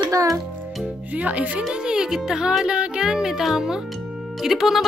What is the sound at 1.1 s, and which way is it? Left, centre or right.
Speech, right.